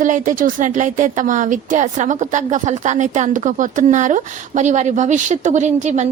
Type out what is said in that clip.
అయితే చూసినట్లయితే తమ విద్య శ్రమకు తగ్గ ఫలితాన్ని అయితే అందుకోబోతున్నారు. మరి వారి భవిష్యత్తు గురించి.